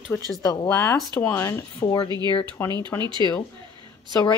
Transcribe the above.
Which is the last one for the year 2022. So right